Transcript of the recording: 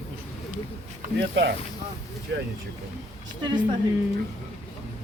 Света, чайничек. 400 гривень.